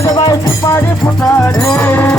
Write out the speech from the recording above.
बाई सुपारी फुटली.